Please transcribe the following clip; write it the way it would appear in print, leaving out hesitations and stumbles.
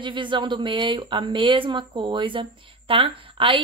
Divisão do meio, a mesma coisa, tá? Aí,